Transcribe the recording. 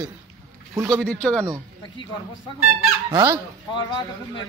ফুলকপি দিচ্ছ কেন? হ্যাঁ।